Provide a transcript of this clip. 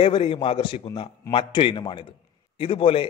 ഏവരെയും ആകർഷിക്കുന്ന മറ്റൊരിനമാണിത്. ഇതുപോലെ.